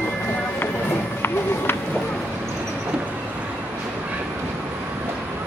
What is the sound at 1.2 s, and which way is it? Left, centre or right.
Run, left.